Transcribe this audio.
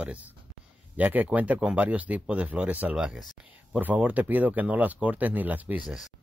Ya que cuenta con varios tipos de flores salvajes. Por favor te pido que no las cortes ni las pises.